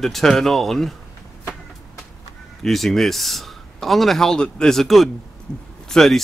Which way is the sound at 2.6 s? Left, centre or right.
Centre.